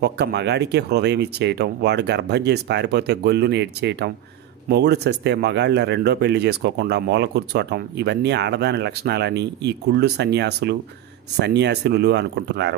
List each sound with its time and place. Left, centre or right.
0.0 s speech: right